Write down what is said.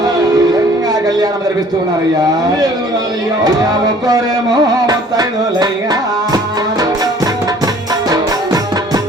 ఈ విధంగా కళ్యాణం జరిపిస్తూ ఉన్నారయ్యా. అయ్యా ఒక్కోరేమో ముత్తైదులయ్యా.